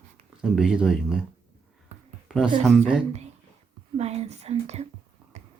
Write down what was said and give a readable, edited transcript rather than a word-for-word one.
그다음 몇이 더해진 거야? 플러스 300 마이너스 3000.